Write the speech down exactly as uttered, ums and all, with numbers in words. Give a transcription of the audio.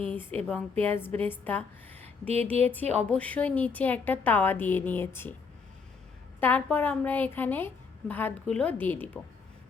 এবং পেঁয়াজ ব্রেস্তা দিয়ে দিয়েছি। অবশ্যই নিচে একটা তাওয়া দিয়ে নিয়েছি। তারপর আমরা এখানে ভাতগুলো দিয়ে দিব।